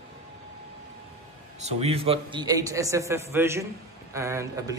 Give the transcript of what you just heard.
So we've got the 8 SFF version, and I believe